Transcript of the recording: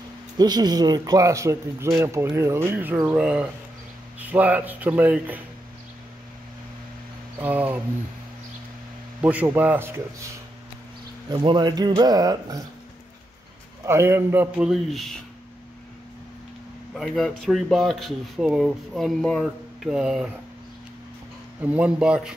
This is a classic example here. These are slats to make bushel baskets. And when I do that, I end up with these. I got three boxes full of unmarked, and one box